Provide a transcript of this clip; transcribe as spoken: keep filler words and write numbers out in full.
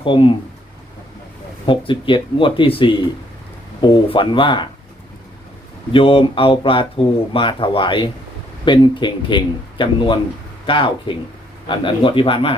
คม หกสิบเจ็ด งวดที่สี่ ปู่ฝันว่า โยมเอาปลาทูมาถวายเป็นเข่งเข่งๆจำนวนเก้าเข่ง อันอันงวดที่ผ่านมา